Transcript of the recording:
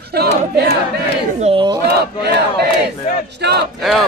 Stopp, Herr Benz! Stopp, Herr Benz! Stopp, Herr